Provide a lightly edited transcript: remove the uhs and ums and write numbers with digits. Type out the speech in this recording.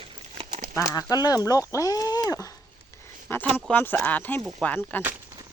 ป่าก็เริ่มรกแล้ว มาทำความสะอาดให้บุกหวานกัน